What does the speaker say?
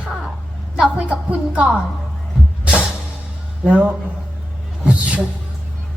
ค่ะเดี๋ยวคุยกับคุณก่อน แล้ว